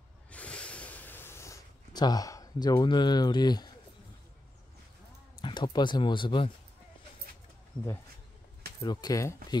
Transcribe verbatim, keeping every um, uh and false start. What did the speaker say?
자, 이제 오늘 우리 텃밭의 모습은 네, 이렇게.